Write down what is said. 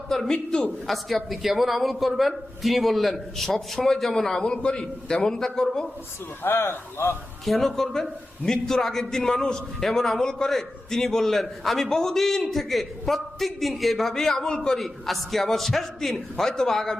আপনার মৃত্যু, আজকে আপনি কেমন আমল করবেন? তিনি বললেন, সব সময় যেমন আমল করি তেমনটা করব। কেন করবেন? মৃত্যুর আগের দিন মানুষ এমন আমল করে? তিনি বললেন, আমি বহুদিন থেকে প্রত্যেক দিন এভাবেই আমল করি, আজকে আমার শেষ দিন, হয়তো বা আগামী।